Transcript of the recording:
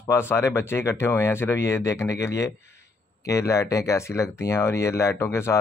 पास सारे बच्चे इकट्ठे हुए हैं सिर्फ ये देखने के लिए कि लाइटें कैसी लगती हैं। और ये लाइटों के साथ।